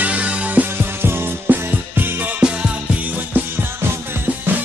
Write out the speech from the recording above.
Pero yo te digo que aquí o en China no veré.